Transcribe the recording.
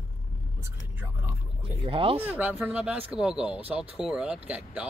Let's go ahead and drop it off real quick. At your house? Yeah, right in front of my basketball goal. It's all tore up. Got dog.